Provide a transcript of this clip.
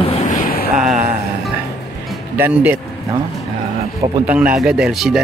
Dandet, no? Papuntang Naga dahil si